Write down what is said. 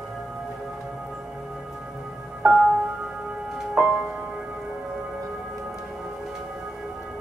(no speech)